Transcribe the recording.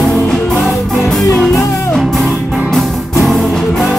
Do you love me? Do you love me?